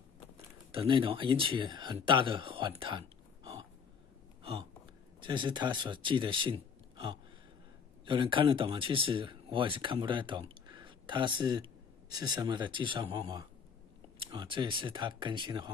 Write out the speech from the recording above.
的内容，引起很大的反弹啊！这是他所寄的信啊，有人看得懂吗？其实我也是看不太懂，他是什么的计算方法啊？这也是他更新的方。